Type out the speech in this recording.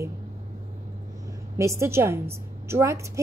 Mr. Jones dragged